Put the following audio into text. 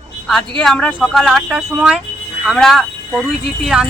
আজকে আমরা সকাল 8টার সময় আমরা করুই জিপির।